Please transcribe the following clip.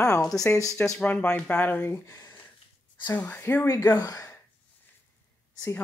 Wow, to say it's just run by battery. So here we go. See how